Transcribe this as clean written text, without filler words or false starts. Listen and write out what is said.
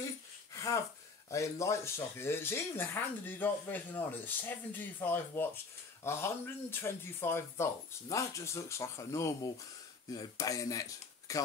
We have a light socket. It's even handily got written on it, 75 watts, 125 volts, and that just looks like a normal, you know, bayonet car.